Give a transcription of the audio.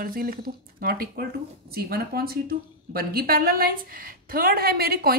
मर्जी लिख दूँ, not equal to C1 upon C2, बन गई parallel lines. Third है मेरी।